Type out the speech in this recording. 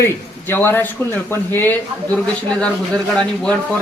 Jawahar high school निळपण हे दुर्ग शिलेदार भुदरगड आणि world for.